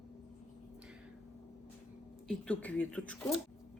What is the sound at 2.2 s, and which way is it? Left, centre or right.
Speech, centre.